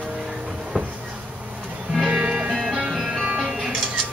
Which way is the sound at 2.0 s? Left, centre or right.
Centre.